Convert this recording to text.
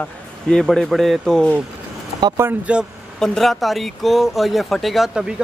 ये बड़े बड़े। तो अपन जब 15 तारीख को ये फटेगा तभी का।